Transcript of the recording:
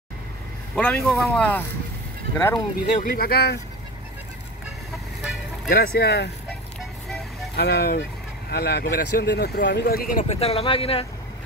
Hola amigos, vamos a grabar un videoclip acá. Gracias a la cooperación de nuestros amigos aquí que nos prestaron la máquina.